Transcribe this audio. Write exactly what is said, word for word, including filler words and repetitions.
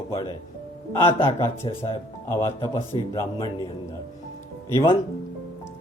પડે. આ તાકાત છે સાહેબ, આવા તપસ્વી બ્રાહ્મણની અંદર. ઇવન.